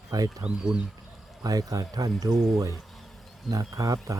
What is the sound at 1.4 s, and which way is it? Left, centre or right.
Speech, right.